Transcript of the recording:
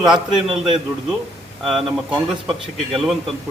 ರಾತ್ರಿ ಎನ್ನಲ್ಲದೆ ದುಡಿದು ನಮ್ಮ ಕಾಂಗ್ರೆಸ್ ಪಕ್ಷಕ್ಕೆ ಗೆಲುವನ್ನು ತಂದು.